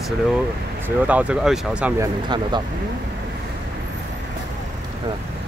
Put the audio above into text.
只有到这个二桥上面能看得到。